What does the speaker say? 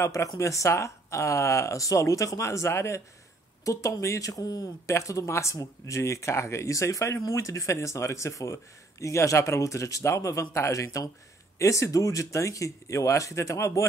Para começar a sua luta com uma Zarya totalmente perto do máximo de carga. Isso aí faz muita diferença na hora que você for engajar pra luta, já te dá uma vantagem. Então, esse duo de tanque, eu acho que tem até uma boa